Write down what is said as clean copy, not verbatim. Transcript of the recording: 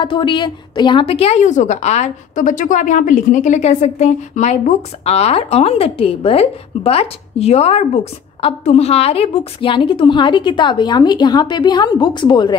हो रही है, तो यहाँ पे क्या यूज होगा? Are. तो बच्चों को आप यहाँ पे लिखने के लिए कह सकते हैं my books are on the table but your books. अब तुम्हारे बुक्स यानी कि तुम्हारी किताबें, यानी यहाँ पे भी हम बुक्स बोल रहे हैं।